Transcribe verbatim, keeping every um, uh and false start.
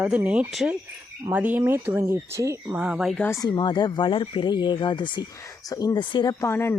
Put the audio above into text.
அதாவது நேற்று மதியமே துவங்கிடுச்சு வைகாசி மாத வளர்பிறை ஏகாதசி. ஸோ இந்த சிறப்பான.